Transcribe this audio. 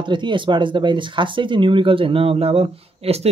मात्र थियो। यसबाट चाहिँ तपाईँले खासै चाहिँ न्युमेरिकल चाहिँ नआउला। अब यस्तै।